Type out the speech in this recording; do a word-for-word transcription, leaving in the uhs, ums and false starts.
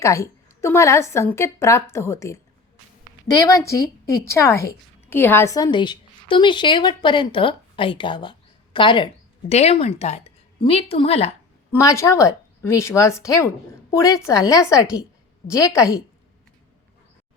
काही तुम्हाला संकेत प्राप्त होतील. देवांची इच्छा आहे की हा संदेश तुम्ही शेवटपर्यंत ऐकावा, कारण देव म्हणतात, मी तुम्हाला माझ्यावर विश्वास ठेवून पुढे चालण्यासाठी जे काही.